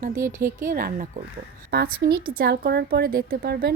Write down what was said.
দিয়ে ঢেকে রান্না করব। 5 মিনিট জাল করার পরে দেখতে পারবেন।